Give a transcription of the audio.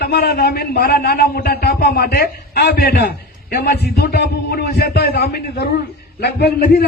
તમારા જામીન મારા નાના મોટા ટાપા માટે આ બેઠા. એમાં સીધું ટાપુ પૂરું છે તો જામીનની જરૂર લગભગ નથી.